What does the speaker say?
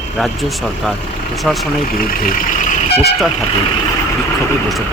রাজ্য সরকার প্রশাসনের বিরুদ্ধে পোস্টার হাতে বিক্ষোভে বসে।